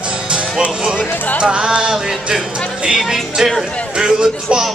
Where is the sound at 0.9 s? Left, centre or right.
Left.